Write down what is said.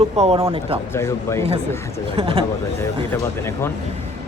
পাওয়া অনেক টাফ। যাই হোক ভাই, ঠিক আছে। আচ্ছা, যাই হোক, ধন্যবাদ ভাই। যাই হোক, এটা বাদ দেন এখন।